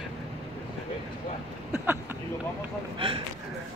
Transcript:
Y lo vamos a dejar.